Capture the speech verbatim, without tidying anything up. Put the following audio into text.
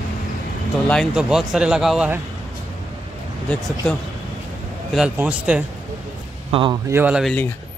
तो लाइन तो बहुत सारे लगा हुआ है, देख सकते हो। फिलहाल पहुंचते हैं। हाँ, ये वाला बिल्डिंग है।